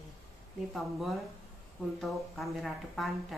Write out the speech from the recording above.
Ini tombol untuk kamera depan dan